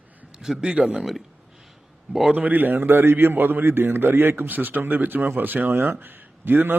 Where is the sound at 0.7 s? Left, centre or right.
Centre.